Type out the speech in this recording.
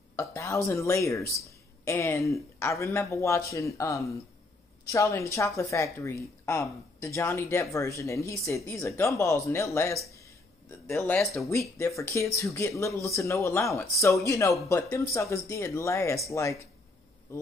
1,000 layers. And I remember watching Charlie and the Chocolate Factory, the Johnny Depp version, and he said, these are gumballs and they'll last a week. They're for kids who get little to no allowance. So, you know, but them suckers did last like